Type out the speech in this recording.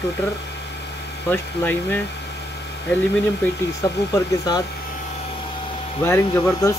Tweeter first ply में, aluminium पेटी सब ऊपर के साथ, वायरिंग ज़बरदस्त।